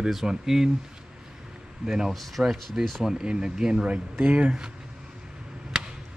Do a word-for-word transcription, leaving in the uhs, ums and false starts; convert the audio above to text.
This one in, then I'll stretch this one in again right there.